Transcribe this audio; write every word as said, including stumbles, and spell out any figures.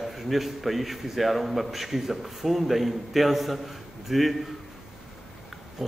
Neste país fizeram uma pesquisa profunda e intensa de